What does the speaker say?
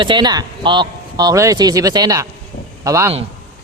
เซ็นต์อ่ะ ออกเลย40%อ่ะ ระวัง